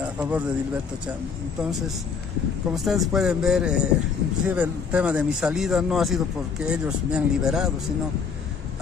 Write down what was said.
A favor de Edilberto Chambi. Entonces, como ustedes pueden ver, inclusive el tema de mi salida no ha sido porque ellos me han liberado, sino